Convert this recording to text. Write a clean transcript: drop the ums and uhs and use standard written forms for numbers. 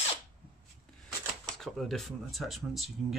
There's a couple of different attachments you can